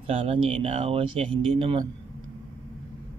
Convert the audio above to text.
Kala niya inaaway siya, hindi naman.